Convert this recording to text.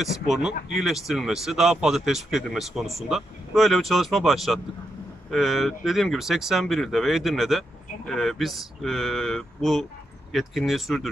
Sporunun iyileştirilmesi, daha fazla teşvik edilmesi konusunda böyle bir çalışma başlattık. Dediğim gibi 81 ilde ve Edirne'de biz bu etkinliği sürdüreceğiz.